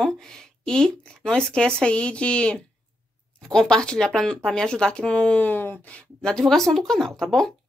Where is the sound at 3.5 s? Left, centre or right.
Centre; by 5.5 s left.